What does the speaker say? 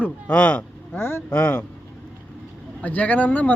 ఆ? ఆ జగన్ అన్న.